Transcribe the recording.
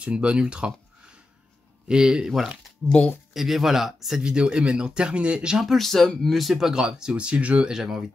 C'est une bonne ultra. Et voilà. Bon, et bien voilà, cette vidéo est maintenant terminée. J'ai un peu le seum, mais c'est pas grave. C'est aussi le jeu et j'avais envie de